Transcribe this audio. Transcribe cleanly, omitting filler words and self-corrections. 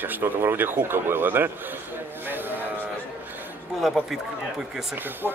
Что-то вроде хука было, да? Была попытка с апперкота.